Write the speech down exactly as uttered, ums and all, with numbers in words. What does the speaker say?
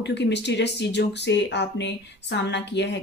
क्योंकि मिस्टीरियस चीजों से आपने सामना किया है।